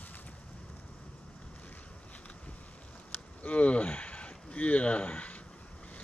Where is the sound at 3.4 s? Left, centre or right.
Left.